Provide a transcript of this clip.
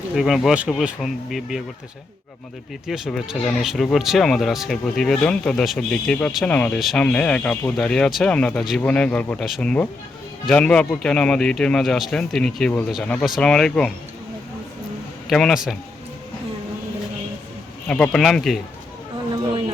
যদি কোনো বয়স্ক পুরুষ ফোন বিয়ে বিয়ে করতে চায়। আপনাদের প্রীতি ও শুভেচ্ছা জানিয়ে শুরু করছি আমাদের আজকের প্রতিবেদন। তো দর্শক দেখতেই পাচ্ছেন আমাদের সামনে এক আপু দাঁড়িয়ে আছে, আমরা তার জীবনের গল্পটা শুনবো, জানবো আপু কেন আমাদের ইটের মাঝে আসলেন, তিনি কি বলতে চান। আপু আসসালামু আলাইকুম, কেমন আছেন? হ্যাঁ, আলহামদুলিল্লাহ ভালো আছি। আপু আপনার নাম কি? আমার নাম ময়না।